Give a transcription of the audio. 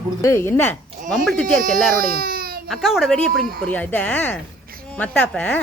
என்ன வம்பிழுத்துட்டே இருக்கு எல்லாரோடையும். அக்காவோட வெடியை பிடிங்க போறியா? இதை மத்தாப்ப.